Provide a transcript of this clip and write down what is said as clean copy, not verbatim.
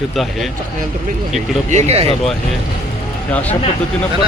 आहे, इकडं पण चालू आहे. हे अशा पद्धतीनं.